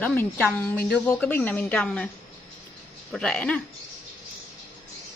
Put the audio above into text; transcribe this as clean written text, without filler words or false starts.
Đó mình trồng, mình đưa vô cái bình này mình trồng nè, rễ nè.